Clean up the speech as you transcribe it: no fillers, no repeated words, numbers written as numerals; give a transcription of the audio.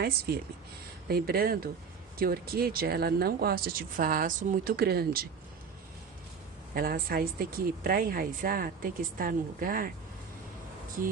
Mais firme. Lembrando que a orquídea, ela não gosta de vaso muito grande. As raízes tem que, para enraizar, tem que estar num lugar que